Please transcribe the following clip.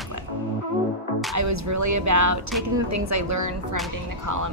I was really about taking the things I learned from doing the column.